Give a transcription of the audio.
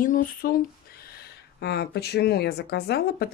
Минусу. Почему я заказала?